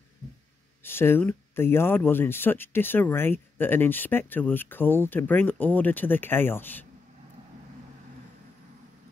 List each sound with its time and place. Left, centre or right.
0.8 s speech: centre